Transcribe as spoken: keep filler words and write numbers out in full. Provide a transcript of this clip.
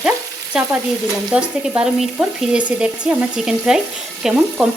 চাপা দিয়ে দিলাম। দশ থেকে বারো মিনিট পর ফিরে এসে দেখছি আমার চিকেন ফ্রাই কেমন কম।